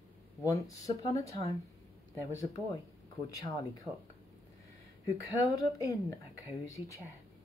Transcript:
Once upon a time, there was a boy called Charlie Cook, who curled up in a cosy chair.